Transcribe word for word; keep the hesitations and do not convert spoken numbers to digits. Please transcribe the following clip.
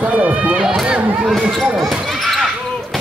Gonzales, wala pa rin, Mister Gonzales.